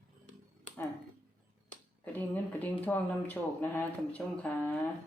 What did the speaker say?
อ่ะ กระดิ่งเงินกระดิ่งทองนำโชคนะคะท่านผู้ชมค่ะ